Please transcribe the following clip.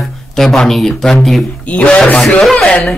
Banii, 20. You're sure, man?